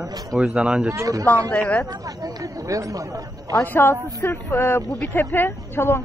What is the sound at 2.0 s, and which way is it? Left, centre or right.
Speech, right.